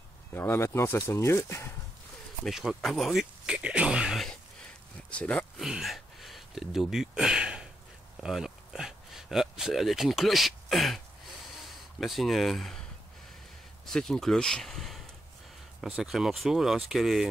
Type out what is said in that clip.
Alors là maintenant ça sonne mieux. Mais je crois avoir vu. C'est là. Tête d'obus. Ah non. Ah, ça a d'être une cloche. Bah, c'est une cloche. Un sacré morceau. Alors est-ce qu'elle est.